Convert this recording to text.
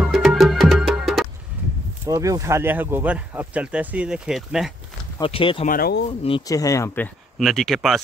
तो अभी उठा लिया है गोबर, अब चलते हैं सीधे खेत में। और खेत हमारा वो नीचे है यहाँ पे नदी के पास।